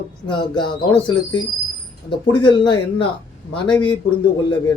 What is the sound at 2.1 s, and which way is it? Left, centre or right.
Speech, left.